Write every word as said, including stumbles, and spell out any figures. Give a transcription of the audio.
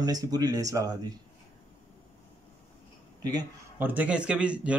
हमने इसकी पूरी लेस लगा दी, ठीक है। और देखें इसके भी जो।